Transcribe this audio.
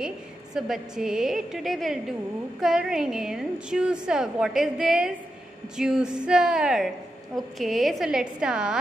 So bache, today we'll do coloring in juicer. What is this? Juicer. Okay, so let's start.